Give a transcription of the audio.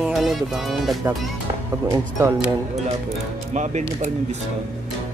Ano, diba, yung dagdag pag installment? Wala po. Ma-avail nyo pa rin yung discount.